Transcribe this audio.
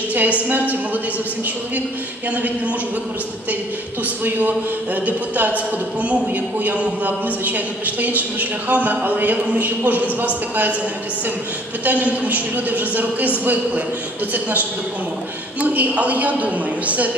Життя і смерті, молодий зовсім чоловік, я навіть не можу використати ту свою депутатську допомогу, яку я могла б. Ми, звичайно, пішли іншими шляхами, але я думаю, що кожен з вас стикається навіть із цим питанням, тому що люди вже за роки звикли до цих наших допомог. Ну але я думаю, все-таки.